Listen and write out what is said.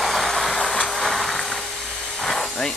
Right,